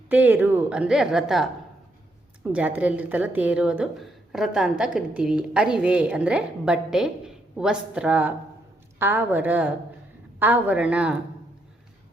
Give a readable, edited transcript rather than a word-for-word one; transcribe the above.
ತೇರು ಅಂದರೆ ರಥ. ಜಾತ್ರೆಯಲ್ಲಿರ್ತಲ್ಲ ತೇರು, ಅದು ರಥ ಅಂತ ಕರಿತೀವಿ. ಅರಿವೆ ಅಂದರೆ ಬಟ್ಟೆ, ವಸ್ತ್ರ. ಆವರ, ಆವರಣ.